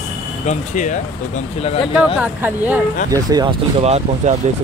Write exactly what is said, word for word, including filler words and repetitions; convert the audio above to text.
गमछी है तो गमछी लगा लिया है। खाली है। जैसे ही हॉस्टल के बाहर पहुंचा आप देख।